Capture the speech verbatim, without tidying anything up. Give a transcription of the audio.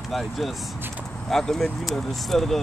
Like just after maybe, you know, just set it up.